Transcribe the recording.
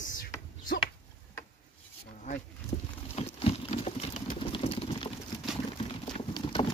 So. Hai.